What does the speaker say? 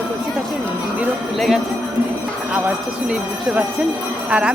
করছি, তাতে মন্দিরও খুলে গেছে, আওয়াজটা শুনেই বুঝতে পারছেন। আর আমি